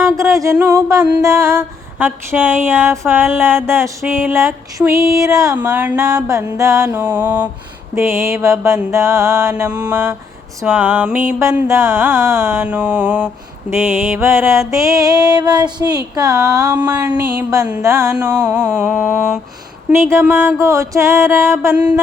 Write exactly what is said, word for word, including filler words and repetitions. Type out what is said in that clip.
ಅಗ್ರಜನು ಬಂದ, ಅಕ್ಷಯ ಫಲದ ಶ್ರೀ ಲಕ್ಷ್ಮೀ ರಮಣ ಬಂದನೋ. ದೇವ ಬಂದ ನಮ್ಮ ಸ್ವಾಮಿ ಬಂದಾನೋ, ದೇವರ ದೇವ ಶಿಖಾಮಣಿ ಬಂದನೋ. ನಿಗಮ ಗೋಚರ ಬಂದ.